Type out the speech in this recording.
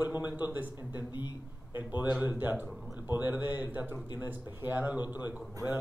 Fue el momento donde entendí el poder del teatro, ¿no? El poder del teatro que tiene de espejear al otro, de conmover al